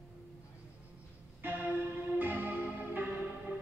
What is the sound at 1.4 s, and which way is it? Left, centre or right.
Music, right.